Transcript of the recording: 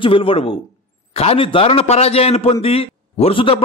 వెలువడవు. కానీ దారుణ పరాజయాన్ని పొంది వరుస దెబ్బ.